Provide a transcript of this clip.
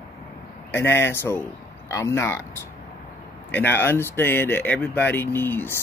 an asshole. I'm not. And I understand that everybody needs